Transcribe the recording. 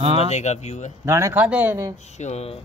मजे का व्यू है। दाने खाधे ने।